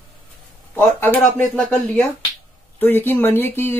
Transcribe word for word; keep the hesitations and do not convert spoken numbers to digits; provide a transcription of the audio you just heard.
और अगर आपने इतना कर लिया तो यकीन मानिए कि।